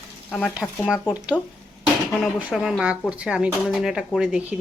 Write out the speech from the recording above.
আমার ঠাকুমা করতো, এখন অবশ্য আমার মা করছে, আমি কোনোদিন এটা করে দেখিনি।